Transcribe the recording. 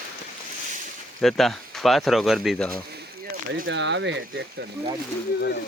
જતા પાથરો કરી દીધો. હજી તો આવે છે ટ્રેક્ટર ગાડી.